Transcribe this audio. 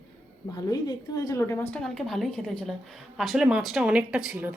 ভালোই দেখতে হয়েছে লোটে মাছটা, কালকে ভালোই খেতে হয়েছিল। আসলে মাছটা অনেকটা ছিল।